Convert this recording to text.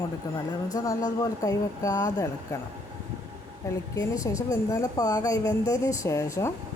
കൊടുക്കുക. നല്ലതെന്ന് വെച്ചാൽ നല്ലതുപോലെ കൈവെക്കാതെ ഇളക്കണം. ഇളക്കിയതിന് ശേഷം വെന്താലും പാകമായി വെന്തതിന് ശേഷം.